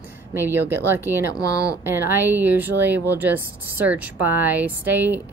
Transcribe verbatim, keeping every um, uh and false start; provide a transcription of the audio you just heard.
Maybe you'll get lucky and it won't. And I usually will just search by state.